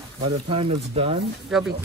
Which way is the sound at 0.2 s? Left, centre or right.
Centre.